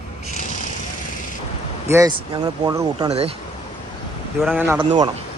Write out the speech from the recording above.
Guys, ഞങ്ങൾ പോകേണ്ട റൂട്ടാണിത്. ഇവിടെ അങ്ങനെ നടന്നു പോകണം.